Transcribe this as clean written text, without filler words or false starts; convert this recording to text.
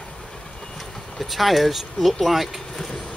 The tyres look like